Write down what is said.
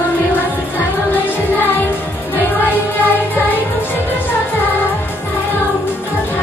ไม่ว่าสุดท้ายของเลยฉันไหนไม่ว่ายังไงใจของฉันก็ชอบเธอสายลมเธอ